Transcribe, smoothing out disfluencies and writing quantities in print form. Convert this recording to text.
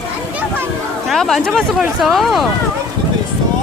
아, 만져봤어 벌써.